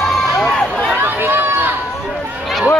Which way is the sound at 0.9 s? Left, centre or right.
Right.